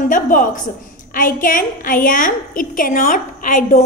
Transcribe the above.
The box. I can, I am, it cannot, I don't.